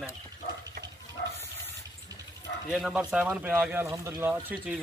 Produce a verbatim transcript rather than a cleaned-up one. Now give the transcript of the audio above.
ये number seven पे आ गया, अल्हम्दुलिल्लाह अच्छी चीज़।